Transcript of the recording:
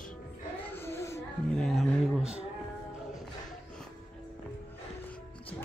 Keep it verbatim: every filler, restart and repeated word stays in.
Miren, amigos.